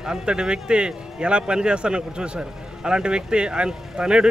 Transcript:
అంతటి వ్యక్తి ఎలా పనిచేస్తారని చూశారు. అలాంటి వ్యక్తి ఆయన తనయుడు.